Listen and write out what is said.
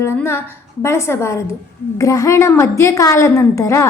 ಬಳಸಬಾರದು. ಗ್ರಹಣ ಮಧ್ಯಕಾಲ ನಂತರ.